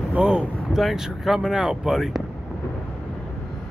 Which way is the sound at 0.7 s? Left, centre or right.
Centre.